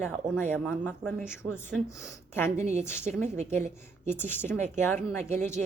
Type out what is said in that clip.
Ona yamanmakla meşgulsün. Kendini yetiştirmek ve yetiştirmek, yarınına geleceğe.